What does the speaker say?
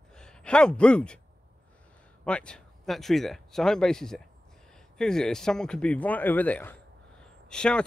How rude! Right, that tree there. So home base is there. Thing is, someone could be right over there, shouting.